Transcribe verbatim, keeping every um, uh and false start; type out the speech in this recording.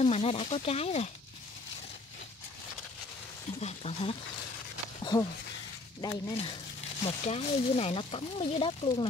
Nhưng mà nó đã có trái rồi. Ok, còn hết. Ồ, đây nữa nè, một trái ở dưới này nó cắm ở dưới đất luôn nè.